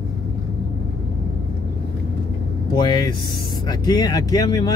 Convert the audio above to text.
Pues aquí a mi mano.